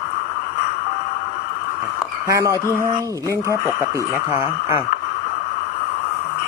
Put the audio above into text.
ฮานอยที่ให้เล่นแค่ปกตินะคะอ่ะ